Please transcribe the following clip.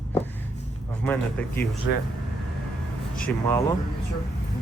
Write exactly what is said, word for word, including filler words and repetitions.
В мене таких вже чимало.